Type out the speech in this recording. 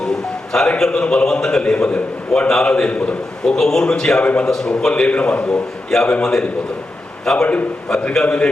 కార్యకర్తను బలవంతంగా లేపలేము, వాడు నారాజు వెళ్ళిపోతాడు. ఒక ఊరు నుంచి 50 మంది అసలు ఒక్కరు లేపినాం అనుకో 50 మంది వెళ్ళిపోతారు. కాబట్టి పత్రికా.